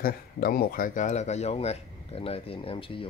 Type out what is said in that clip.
Đóng một hai cái là có dấu ngay. Cái này thì anh em sử dụng.